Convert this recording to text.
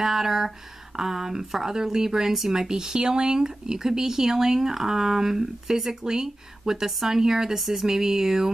Matter. For other Librans, you might be healing. You could be healing physically with the sun here. This is maybe you.